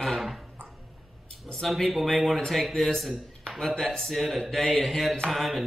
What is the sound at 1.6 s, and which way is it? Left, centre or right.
A man's voice, centre.